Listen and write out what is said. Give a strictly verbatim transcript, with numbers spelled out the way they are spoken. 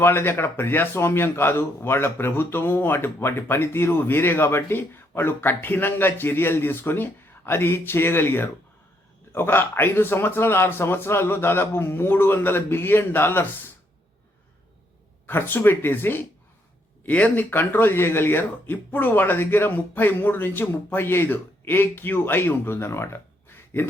వాళ్ళది అక్కడ ప్రజాస్వామ్యం కాదు, వాళ్ళ ప్రభుత్వము వాటి వాటి పనితీరు వేరే కాబట్టి వాళ్ళు కఠినంగా చర్యలు తీసుకొని అది చేయగలిగారు. ఒక ఐదు సంవత్సరాలు, ఆరు సంవత్సరాల్లో దాదాపు మూడు వందల బిలియన్ డాలర్స్ ఖర్చు పెట్టేసి ఎయిర్ని కంట్రోల్ చేయగలిగారు. ఇప్పుడు వాళ్ళ దగ్గర ముప్పై మూడు నుంచి ముప్పై ఐదు ఏక్యూఐ ఉంటుందన్నమాట.